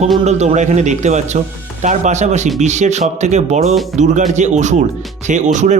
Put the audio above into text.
মুখমণ্ডল তোমরা এখানে দেখতে পাচ্ছ। তার পাশাপাশি বিশ্বের সবথেকে বড় দুর্গার যে অসুর, সেই অসুরের।